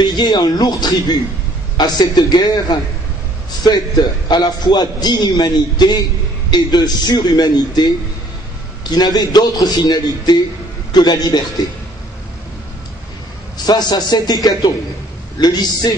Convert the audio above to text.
Payé un lourd tribut à cette guerre faite à la fois d'inhumanité et de surhumanité qui n'avait d'autre finalité que la liberté. Face à cette hécatombe, le lycée